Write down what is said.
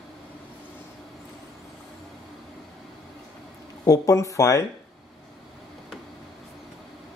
Open file.